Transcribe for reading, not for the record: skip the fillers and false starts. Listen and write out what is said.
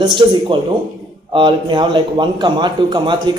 List is equal to let me have like 1 comma 2 comma 3.